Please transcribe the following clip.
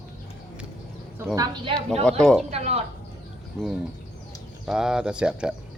ส้มตำอีกแล้วพี่น้องเอ้ย กินตลอด ป้า แต่แซ่บแท้